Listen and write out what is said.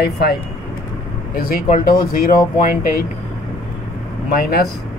5 is equal to 0.8 minus.